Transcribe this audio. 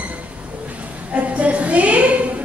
التدخين.